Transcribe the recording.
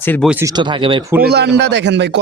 বৈশিষ্ট্য থাকে ভাই, ফুলের উলানটা দেখেন ভাই।